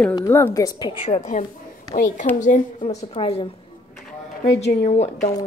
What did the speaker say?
Gonna love this picture of him. When he comes in, I'm gonna surprise him. Right, Junior, what? Don't.